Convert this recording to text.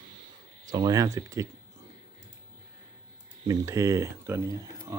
250 จิก 1 เทตัวนี้